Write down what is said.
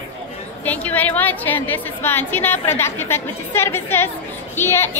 Thank you very much. And this is Valentina, Productive Equity Services, here.